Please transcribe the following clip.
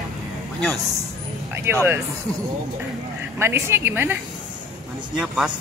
Maknyus. Maknyus. Manisnya gimana? Manisnya pas.